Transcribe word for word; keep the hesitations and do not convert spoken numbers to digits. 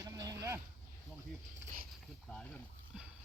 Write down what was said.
น้ำเองนะ ช่วงที่ ขึ้นสายกัน